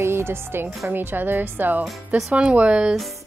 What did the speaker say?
Distinct from each other. So this one was